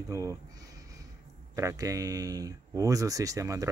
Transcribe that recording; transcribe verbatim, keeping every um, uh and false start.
Para quem usa o sistema Android.